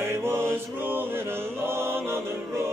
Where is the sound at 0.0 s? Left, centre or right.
Right.